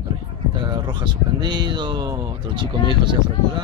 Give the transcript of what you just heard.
Está Roja suspendido, otro chico mi hijo se ha fracturado.